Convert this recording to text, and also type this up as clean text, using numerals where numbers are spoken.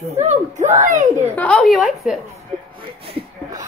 So good. Oh, he likes it.